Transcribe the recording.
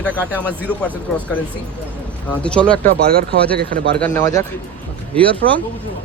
এটা কাটে আমার 0% ক্রস কারেন্সি। তো চলো একটা বার্গার খাওয়া যাক, এখানে বার্গার নেওয়া যাক। You are from?